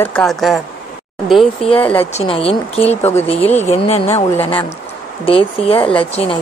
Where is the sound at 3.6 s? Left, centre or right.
Left.